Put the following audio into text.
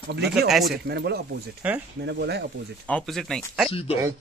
मतलब ऐसे। मैंने बोला अपोजिट है, मैंने बोला है अपोजिट। ऑपोजिट नहीं, अरे।